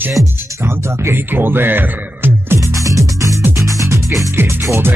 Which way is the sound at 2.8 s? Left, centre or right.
Right.